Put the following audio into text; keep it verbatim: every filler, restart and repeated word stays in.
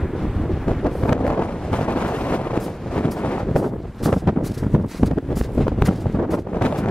(no speech)